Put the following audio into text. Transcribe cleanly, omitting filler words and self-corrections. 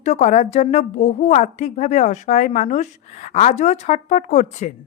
করার জন্য বহু আর্থিকভাবে অসহায় মানুষ আজও ছটফট করছেন।